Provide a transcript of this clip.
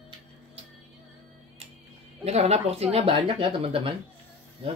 Ini karena porsinya banyak ya teman-teman. Ya,